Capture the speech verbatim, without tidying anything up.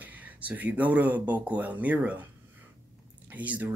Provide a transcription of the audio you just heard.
So if you go to Boko Elmira, he's the